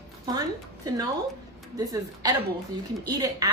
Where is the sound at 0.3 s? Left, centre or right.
Centre.